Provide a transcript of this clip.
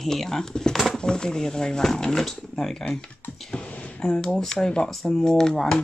Here, probably the other way round. There we go. And we've also got some more.